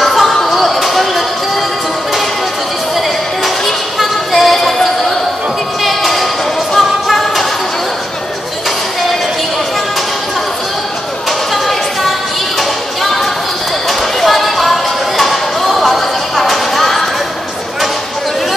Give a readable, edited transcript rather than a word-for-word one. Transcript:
성구 앱솔루트 조클리프 주짓수랜드 임한재 선수분, 팀매드 고성환 선수분, 주짓수랜드 김상준 선수, 청백사 이동영 선수는 1번이과 매트 앞으로 와주시기 바랍니다. 블루.